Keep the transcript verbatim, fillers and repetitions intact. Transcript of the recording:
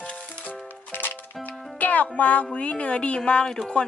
แกะออกมาหุยเนื้อดีมากเลยทุกคน